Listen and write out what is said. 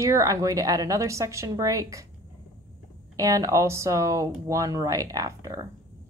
Here I'm going to add another section break and also one right after.